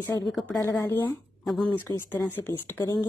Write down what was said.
Side भी कपड़ा लगा लिया है। अब हम इसको इस तरह से पेस्ट करेंगे।